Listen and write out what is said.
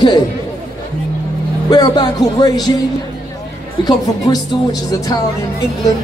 Okay, we're a band called Regime. We come from Bristol, which is a town in England.